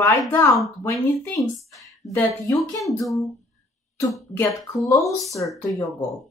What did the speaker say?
Write down 20 things that you can do to get closer to your goal.